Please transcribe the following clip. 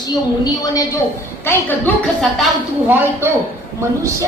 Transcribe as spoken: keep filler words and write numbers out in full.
મુનિઓને જો કંઈક દુઃખ સતાવતું હોય તો મનુષ્ય.